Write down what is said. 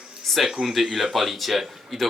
Sekundy, ile palicie i do.